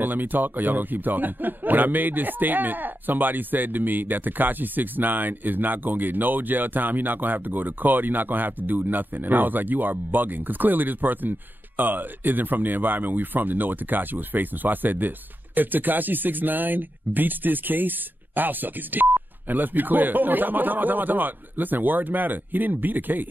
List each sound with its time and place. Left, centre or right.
0.0 s speech: right